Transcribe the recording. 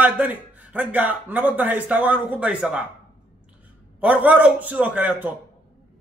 Deni raggaa nabadda haystaa waa inuu ku daysadaa. Qoorqoorow sidoo kaleetood.